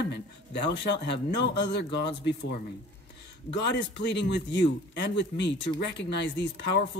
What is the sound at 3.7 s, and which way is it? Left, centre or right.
Speech, left.